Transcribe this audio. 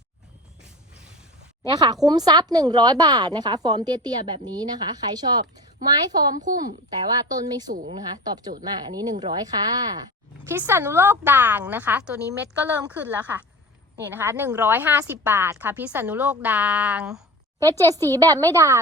เนี่ยค่ะ คุ้มทรัพย์100 บาทนะคะ ฟอร์มเตี้ยๆแบบนี้นะคะ ใครชอบไม้ฟอร์มพุ่ม แต่ว่าต้นไม่สูงนะคะ ตอบโจทย์มากอันนี้ 100 ค่ะ พิษณุโลกด่างนะคะ ตัวนี้เม็ดก็เริ่มขึ้นแล้วค่ะ นี่นะคะ 150 บาทค่ะ พิษณุโลกด่างเพชรเจ็ดสีแบบไม่ด่าง